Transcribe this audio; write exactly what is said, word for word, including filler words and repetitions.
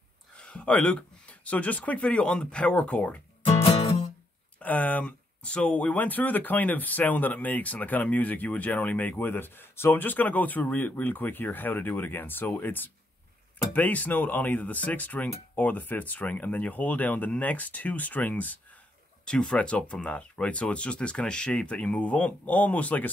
All right, Luke. So just a quick video on the power chord. Um, so we went through the kind of sound that it makes and the kind of music you would generally make with it. So I'm just gonna go through re- real quick here how to do it again. So it's a bass note on either the sixth string or the fifth string, and then you hold down the next two strings two frets up from that, right? So it's just this kind of shape that you move, almost like a